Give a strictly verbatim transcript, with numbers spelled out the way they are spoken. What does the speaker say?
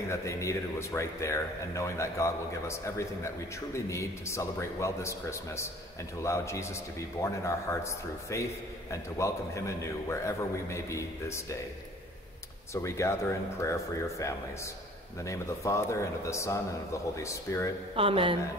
That they needed was right there, and knowing that God will give us everything that we truly need to celebrate well this Christmas and to allow Jesus to be born in our hearts through faith and to welcome him anew wherever we may be this day. So we gather in prayer for your families. In the name of the Father, and of the Son, and of the Holy Spirit. Amen. Amen.